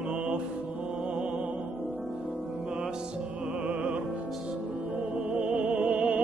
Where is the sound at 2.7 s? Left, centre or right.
Centre.